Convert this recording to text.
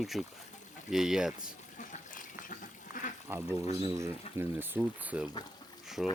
Несучок яєць. Або вони вже не несуться, або що.